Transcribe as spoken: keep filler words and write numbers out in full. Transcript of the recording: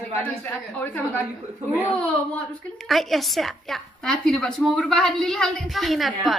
Det er svært. Åh, det kan man godt. Åh, mor, du skal lige. Ej, jeg ser. Ja. Der er peanut butter. Mor, vil du bare have den lille halvdel så? Peanut butter.